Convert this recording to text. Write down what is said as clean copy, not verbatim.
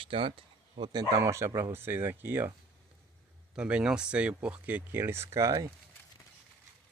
Bastante. Vou tentar mostrar para vocês aqui, ó. Também não sei o porquê que eles caem.